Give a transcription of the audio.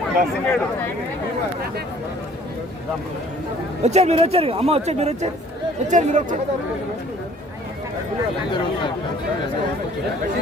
వచ్చారు మీరు, వచ్చారు అమ్మ, వచ్చారు మీరు, వచ్చారు, వచ్చారు మీరు, వచ్చారు.